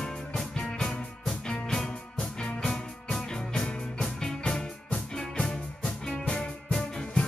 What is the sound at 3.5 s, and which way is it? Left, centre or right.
Music, left.